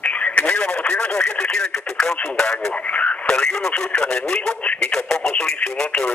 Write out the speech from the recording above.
Mira, Martín, esa gente quiere que te cause un daño, pero yo no soy tu enemigo y tampoco soy su.